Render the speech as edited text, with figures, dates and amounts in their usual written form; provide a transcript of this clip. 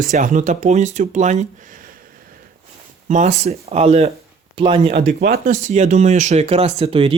Досягнута повністю в плані маси, але в плані адекватності, я думаю, що якраз це той